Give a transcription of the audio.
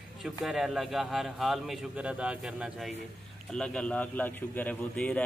शुक्र है अल्लाह का, हर हाल में शुक्र अदा करना चाहिए। अल्लाह का लाख लाख शुक्र है, वो दे रहा है।